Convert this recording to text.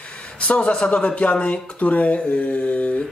Są zasadowe piany, które